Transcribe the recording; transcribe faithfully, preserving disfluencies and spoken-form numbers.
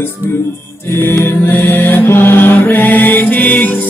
Deliberating.